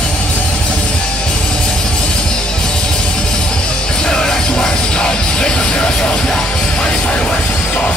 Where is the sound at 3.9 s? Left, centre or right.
Centre.